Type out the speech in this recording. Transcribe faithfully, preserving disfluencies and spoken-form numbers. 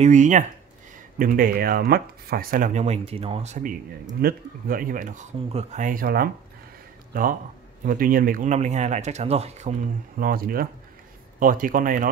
Lưu ý nha, đừng để mắc phải sai lầm cho mình thì nó sẽ bị nứt gãy, như vậy là không được hay cho lắm. Đó, nhưng mà tuy nhiên mình cũng năm linh hai lại chắc chắn rồi, không lo gì nữa. Rồi thì con này nó.